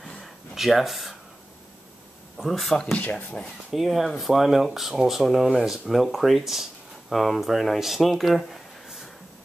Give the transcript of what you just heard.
Jeff. Who the fuck is Jeff, man? Here you have the Fly Milks, also known as Milk Crates. Very nice sneaker.